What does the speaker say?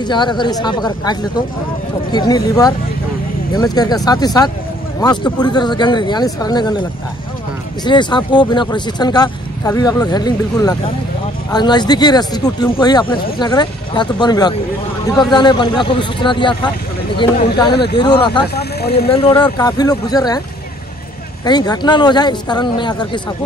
जहर अगर ये सांप अगर काट ले तो kidney liver damage करके साथ ही साथ मांस को पूरी तरह से गैंग्रीन यानी सड़ने करने लगता है। इसलिए सांप को बिना प्रशिक्षण का कभी भी आप लोग हैंडलिंग बिल्कुल ना करें और नज़दीकी रेस्क्यू टीम को ही अपने सूचना करें या तो वन विभाग को। दीपक दा ने वन विभाग को भी सूचना दिया था, लेकिन उनके आने में देर हो रहा था और ये मेन रोड है और काफ़ी लोग गुजर रहे हैं, कहीं घटना न हो जाए इस कारण मैं आकर के सांप को।